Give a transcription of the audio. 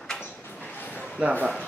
Nah, Pak.